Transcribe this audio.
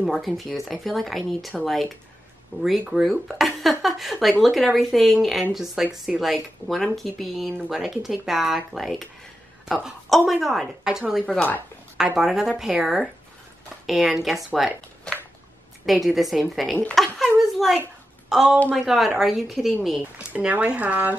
More confused. I feel like I need to like regroup, like look at everything and just like see like what I'm keeping, what I can take back. Like, oh my God, I totally forgot. I bought another pair and guess what? They do the same thing. I was like, oh my God, are you kidding me? Now I have